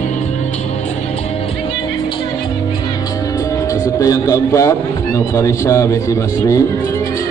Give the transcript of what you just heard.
Peserta yang keempat, Nur Farisha binti Masri.